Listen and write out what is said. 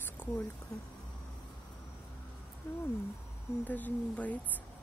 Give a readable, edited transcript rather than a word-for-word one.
Сколько? Он даже не боится.